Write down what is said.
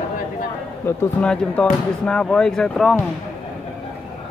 បើទស្សនាជាបន្តវាសនាវយខ្សែត្រង់។